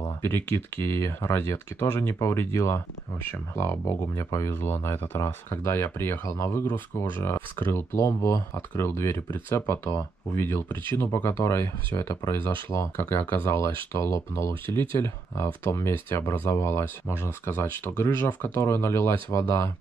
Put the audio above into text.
Перекидки и розетки тоже не повредило. В общем, слава богу, мне повезло на этот раз. Когда я приехал на выгрузку, уже вскрыл пломбу, открыл дверь прицепа, то увидел причину, по которой все это произошло. Как и оказалось, что лопнул усилитель. В том месте образовалась, можно сказать, что грыжа, в которую налилась вода.